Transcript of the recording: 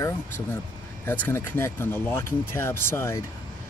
So that's going to connect on the locking tab side.